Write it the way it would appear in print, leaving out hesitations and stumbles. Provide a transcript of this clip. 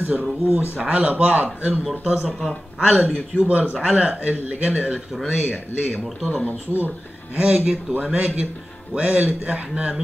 الرؤوس على بعض المرتزقة، على اليوتيوبرز، على اللجان الإلكترونية لمرتضى منصور. هاجت وماجت وقالت إحنا.